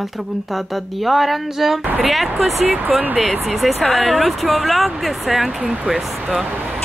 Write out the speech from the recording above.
Altra puntata di Orange. Rieccoci con Daisy. Sei stata nell'ultimo vlog e sei anche in questo.